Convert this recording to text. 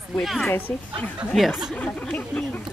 With Bessie? Yes.